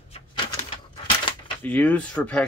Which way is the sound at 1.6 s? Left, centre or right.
Centre.